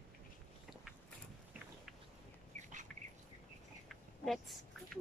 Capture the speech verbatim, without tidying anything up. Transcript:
Let's go.